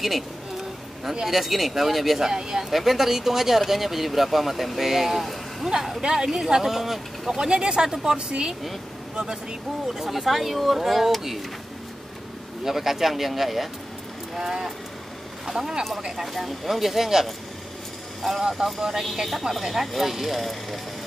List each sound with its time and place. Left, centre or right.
1.2 s speech: centre
5.7 s speech: centre
12.6 s speech: centre
18.4 s speech: centre